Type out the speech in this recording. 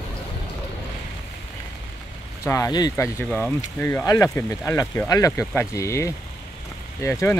자, 여기까지 지금 여기가 안락교입니다. 안락교까지. 예, 저는.